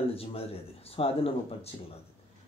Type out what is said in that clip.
மாதிரி அது. ஸோ அது நம்ம படிச்சுக்கலாம். அது.